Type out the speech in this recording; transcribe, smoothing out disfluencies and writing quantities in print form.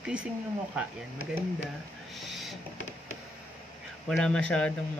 Pleasing yung mukha. Yan, maganda. Wala masyadong.